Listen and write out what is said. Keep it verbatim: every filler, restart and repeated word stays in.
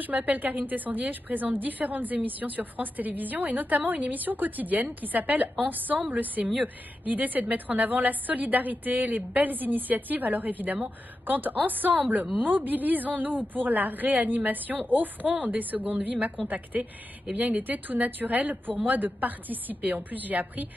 Je m'appelle Karine Tessandier, je présente différentes émissions sur France Télévisions et notamment une émission quotidienne qui s'appelle Ensemble c'est mieux. L'idée, c'est de mettre en avant la solidarité, les belles initiatives. Alors évidemment, quand Ensemble, mobilisons-nous pour la réanimation, offrons des secondes vies m'a contacté, eh bien il était tout naturel pour moi de participer. En plus, j'ai appris